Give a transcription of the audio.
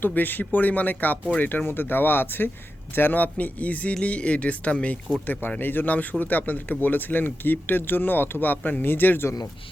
বেশি পরিমাণে কাপড় এটার মধ্যে দেওয়া আছে যেন আপনি ইজিলি এই ড্রেসটা মেক করতে পারেন। এই জন্য আমি শুরুতে আপনাদেরকে বলেছিলেন গিফটের জন্য অথবা আপনার নিজের জন্য।